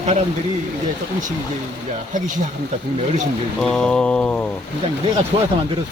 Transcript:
사람들이 이제 조금씩 이제 하기 시작합니다. 동네 어르신들이. 굉장히 내가 좋아서 만들었어.